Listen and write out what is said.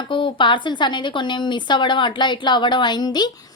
నాకు పార్సిల్స్ అనేది కొన్ని మిస్ అవ్వడం అట్లా ఇట్లా అవ్వడం అయింది.